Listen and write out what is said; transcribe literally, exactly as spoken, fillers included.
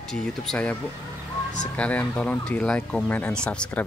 Di YouTube saya, Bu. Sekalian tolong di like, comment, and subscribe.